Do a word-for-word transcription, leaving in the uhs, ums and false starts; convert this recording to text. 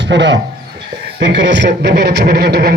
ఇక్కడ సిద్ధపరచబడినటువంటి.